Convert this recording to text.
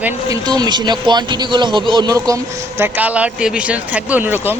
কিন্তু মেশিনের কোয়ান্টিটিগুলো হবে অন্যরকম, তার colour table stand থাকবে অন্যরকম।